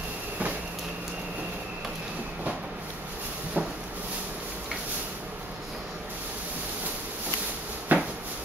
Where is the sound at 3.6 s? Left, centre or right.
Right.